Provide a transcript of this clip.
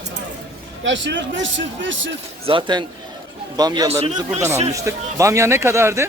Yeşillik 500 500. Zaten bamyalarımızı buradan almıştık. Bamya ne kadardı?